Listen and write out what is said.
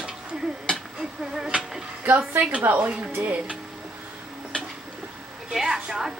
Go think about what you did. Yeah, God.